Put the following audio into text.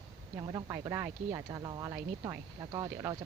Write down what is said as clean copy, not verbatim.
ยังไม่ต้องไปก็ได้กี้อยากจะรออะไรนิดหน่อย แล้วก็เดี๋ยวเราจะ